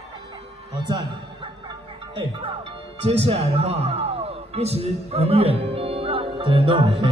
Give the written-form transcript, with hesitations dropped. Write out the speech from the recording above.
好赞！哎，接下来的话，因为其实很远的人都很黑。